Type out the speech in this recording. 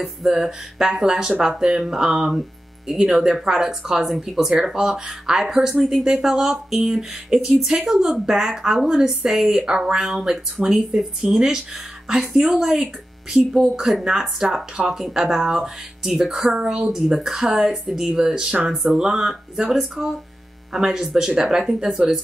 The backlash about them, you know, their products causing people's hair to fall off. I personally think they fell off. And if you take a look back, I want to say around like 2015-ish, I feel like people could not stop talking about DevaCurl, DevaCuts, the Diva Shine Salon. Is that what it's called? I might just butcher that, but I think that's what it's